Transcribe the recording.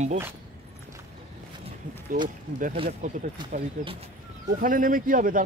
তো দেখা যাক কতটা কি পারি টারি। ওখানে নেমে কি হবে?